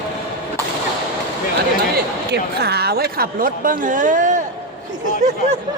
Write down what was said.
เก็บขาไว้ขับรถบ้างเถอะ